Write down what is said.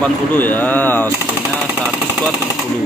80 ya, outputnya 1 per 70.